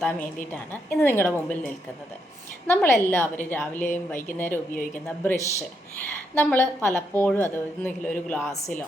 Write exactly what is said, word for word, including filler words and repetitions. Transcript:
വേണ്ടിയിട്ടാണ് ഇന്ന് നിങ്ങളുടെ മുമ്പിൽ നിൽക്കുന്നത്. നമ്മളെല്ലാവരും രാവിലെയും വൈകുന്നേരം ഉപയോഗിക്കുന്ന ബ്രഷ്, നമ്മൾ പലപ്പോഴും അത് ഒന്നുകിൽ ഒരു ഗ്ലാസ്സിലോ.